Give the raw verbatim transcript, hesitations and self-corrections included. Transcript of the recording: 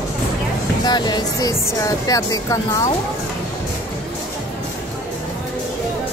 Далее здесь пятый канал.